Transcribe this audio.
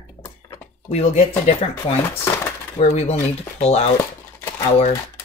We will get to different points where we will need to pull out our